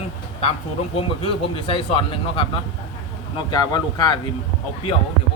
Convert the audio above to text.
ตามสูตรของผมก็คือผมจะใส่ซอนหนึ่งเนาะครับเนาะ นอกจากว่าลูกค้าที่เอาเปรี้ยวผมจะ